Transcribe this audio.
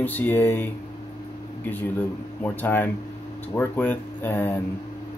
DMCA gives you a little more time to work with, and